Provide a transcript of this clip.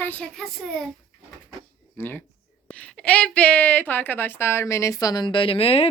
Sen şakasın. Niye? Evet arkadaşlar, Menessa'nın bölümü.